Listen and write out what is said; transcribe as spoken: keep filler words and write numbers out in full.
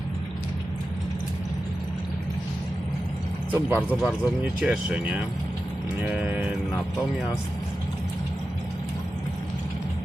Co bardzo, bardzo mnie cieszy, nie? E, Natomiast